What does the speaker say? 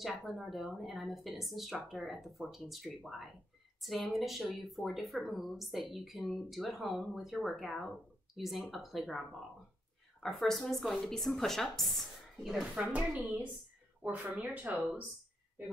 Jaclyn Nardone, and I'm a fitness instructor at the 14th Street Y. Today I'm going to show you four different moves that you can do at home with your workout using a playground ball. Our first one is going to be some push-ups, either from your knees or from your toes.